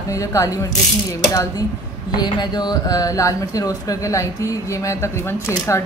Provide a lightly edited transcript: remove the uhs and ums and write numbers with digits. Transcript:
जो काली मिर्चें थी ये भी डाल दी। ये मैं जो लाल मिर्चें रोस्ट करके लाई थी ये मैं तकरीबन 6-7।